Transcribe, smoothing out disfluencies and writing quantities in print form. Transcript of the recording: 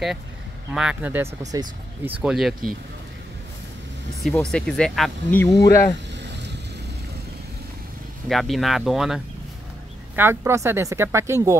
Qualquer máquina dessa que você escolher aqui. E se você quiser a Miura gabinadona, carro de procedência, que é para quem gosta.